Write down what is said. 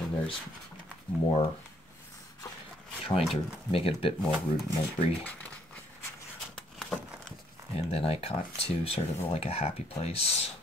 And there's more, trying to make it a bit more rudimentary. And then I cut to sort of like a happy place.